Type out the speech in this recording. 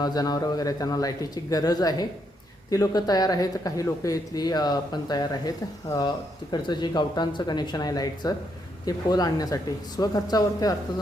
जनावरं वगैरे त्यांना लाईटीची गरज आहे. ती लोकं तयार आहेत. काही लोकं इथली पण तयार आहेत. तिकडचं जे गावठाणचं कनेक्शन आहे लाईटचं, ते पोल आणण्यासाठी स्वखर्चावरती. अर्थ.